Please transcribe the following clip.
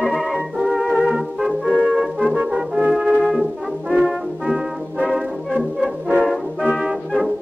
(no speech)